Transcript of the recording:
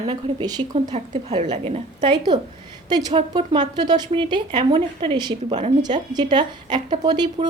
রান্নাঘরে বেশিক্ষণ থাকতে ভালো লাগে না, তাই তো? তাই ঝটপট মাত্র 10 মিনিটে এমন একটা রেসিপি বানানো যাক যেটা একটা পদেই পুরো।